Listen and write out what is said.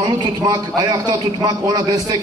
Canlı tutmak, ayakta tutmak, ona destek.